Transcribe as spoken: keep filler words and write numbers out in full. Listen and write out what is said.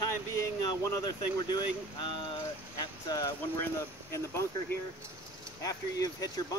Time being, uh, one other thing we're doing uh, at uh, when we're in the in the bunker here, after you've hit your bunker.